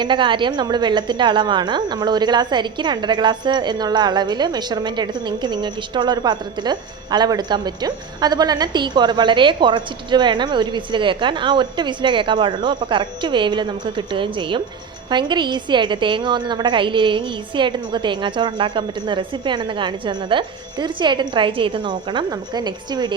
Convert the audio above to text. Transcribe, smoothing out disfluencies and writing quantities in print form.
കാര്യം നമ്മൾ വെള്ളത്തിന്റെ അളവാണ്. നമ്മൾ ഒരു ഗ്ലാസ് അരിക്ക് 2.5 ഗ്ലാസ് എന്നുള്ള അളവിൽ മെഷർമെൻറ്റ് എടുത്ത് നിങ്ങൾക്ക് ഇഷ്ടമുള്ള ഒരു പാത്രത്തിൽ അളവെടുക്കാൻ പറ്റും. അതുപോലെ തന്നെ തീ വളരെ കുറച്ചിട്ടിട്ട് വേണം ഒരു വിസിൽ കേൾക്കാൻ. ആ ഒറ്റ വിസിലേ കേൾക്കാൻ പാടുള്ളൂ. അപ്പോൾ കറക്റ്റ് വേവിൽ നമുക്ക് കിട്ടുകയും ചെയ്യും. ഭയങ്കര ഈസി ആയിട്ട് തേങ്ങ ഒന്ന് നമ്മുടെ കയ്യിലില്ലെങ്കിൽ ഈസി ആയിട്ട് നമുക്ക് തേങ്ങാച്ചോറ് ഉണ്ടാക്കാൻ പറ്റുന്ന റെസിപ്പിയാണെന്ന് കാണിച്ചു തന്നത്. തീർച്ചയായിട്ടും ട്രൈ ചെയ്ത് നോക്കണം. നമുക്ക് നെക്സ്റ്റ് വീഡിയോ.